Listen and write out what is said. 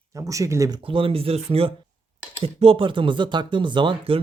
Yani bu şekilde bir kullanım bizlere sunuyor. Evet, bu aparatımızda taktığımız zaman görmüş